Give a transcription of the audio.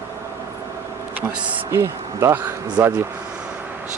Ось і дах ззаді.